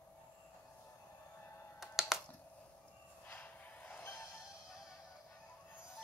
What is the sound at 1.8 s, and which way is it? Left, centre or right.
Music, centre.